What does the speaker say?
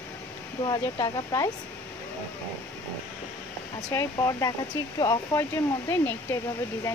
2000 টাকা প্রাইস। আচ্ছা, এরপর দেখাচ্ছি একটু অফ হোয়াইটের মধ্যে, নেকটা এভাবে ডিজাইন।